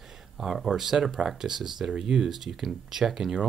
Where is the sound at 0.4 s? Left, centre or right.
Centre; by 2.2 s right.